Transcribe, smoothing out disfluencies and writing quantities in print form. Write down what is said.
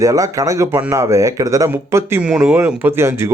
இதெல்லாம் கணக்கு பண்ணாவே கிட்டத்தட்ட 33 கோடி 35.